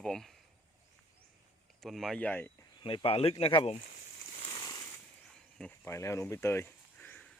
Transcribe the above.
ผม ต้นไม้ใหญ่ในป่าลึกนะครับผม ไปแล้วหนูใบเตย